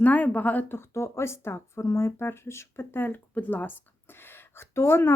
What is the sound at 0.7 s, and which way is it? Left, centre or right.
Speech, left.